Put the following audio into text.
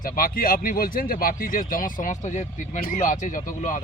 আচ্ছা, বাকি আপনি বলছেন যে বাকি যে সমস্ত যে ট্রিটমেন্টগুলো আছে, যতগুলো।